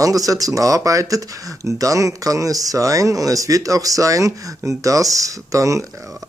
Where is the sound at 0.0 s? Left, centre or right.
Right.